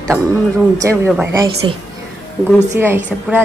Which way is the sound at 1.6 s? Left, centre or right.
Right.